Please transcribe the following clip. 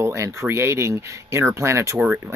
And creating interplanetary